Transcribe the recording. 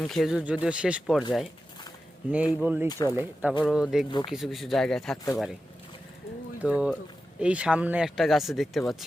খেজুর যদিও শেষ পর্যায়ে নেই বললেই চলে, তারপরও দেখবো কিছু কিছু জায়গায় থাকতে পারে। তো এই সামনে একটা গাছে দেখতে পাচ্ছি।